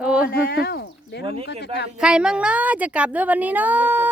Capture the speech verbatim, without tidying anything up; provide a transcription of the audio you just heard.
โอ้ แล้วเดี๋ยวลุงก็จะกลับ ใครมั่งเนาะจะกลับด้วยวันนี้เนาะ